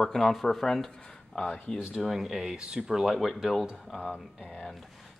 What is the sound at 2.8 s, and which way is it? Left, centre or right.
Speech, centre.